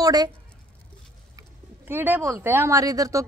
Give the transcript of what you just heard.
कीड़े बोलते हैं हमारे इधर तो।